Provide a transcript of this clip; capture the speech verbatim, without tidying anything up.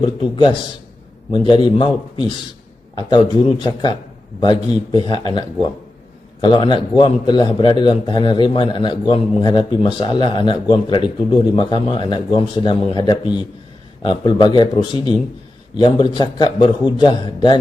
Bertugas menjadi mouthpiece atau juru cakap bagi pihak anak guam. Kalau anak guam telah berada dalam tahanan reman, anak guam menghadapi masalah, anak guam telah dituduh di mahkamah, anak guam sedang menghadapi uh, pelbagai prosiding, yang bercakap, berhujah dan